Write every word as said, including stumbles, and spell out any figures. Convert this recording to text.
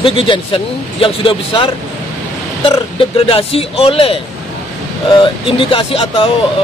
B G Jensen yang sudah besar terdegradasi oleh uh, indikasi atau